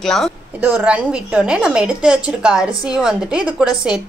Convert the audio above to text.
இது ஒரு ரன் விட்டோன்னே நம்ம எடுத்து வச்சிருக்க அரிசியும் வந்துட்டு இது கூட சேர்த்து.